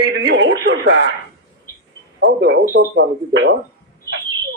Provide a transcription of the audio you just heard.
ಇದು ನೀವು ಔಟ್ಸೋರ್ಸಾ? ಹೌದು, ಔಟ್ಸೋರ್ಸ್ ನಾನು ಇದ್ದಿದ್ದು.